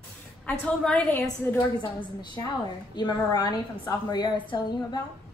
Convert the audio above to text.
I told Ronnie to answer the door because I was in the shower. You remember Ronnie from sophomore year I was telling you about?